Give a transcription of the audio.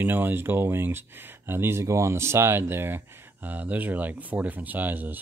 You know, on these Gullwings, these that go on the side there, those are like 4 different sizes.